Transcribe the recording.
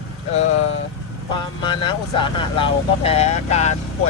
ความมานะอุตสาหะเราก็แพ้การป่วย